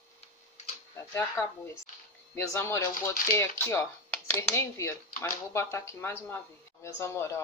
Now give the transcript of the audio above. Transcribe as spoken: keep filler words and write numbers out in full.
Até acabou esse. Meus amores, eu botei aqui, ó. Vocês nem viram, mas vou botar aqui mais uma vez. Meus amores, ó.